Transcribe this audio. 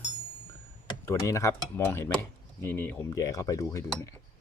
ตัวนี้นะครับมองเห็นไหมนี่ผมแย่เข้าไปดูให้ดูเนี่ย